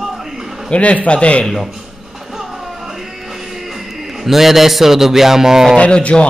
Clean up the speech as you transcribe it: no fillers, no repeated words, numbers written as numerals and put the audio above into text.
Quello è il fratello. Noi adesso lo dobbiamo. Fratello Giovanni.